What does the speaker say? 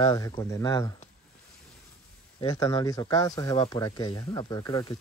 Ese condenado. Esta no le hizo caso, se va por aquella. No, pero creo que